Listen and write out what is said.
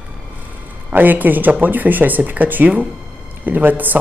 Aí aqui a gente já pode fechar esse aplicativo. Ele vai